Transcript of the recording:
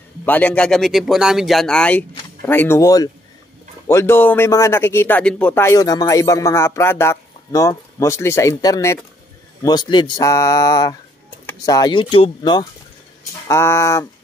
Bali, ang gagamitin po namin dyan ay Rhino Wall. Although may mga nakikita din po tayo ng mga ibang mga product, no? Mostly sa internet, mostly sa YouTube, no?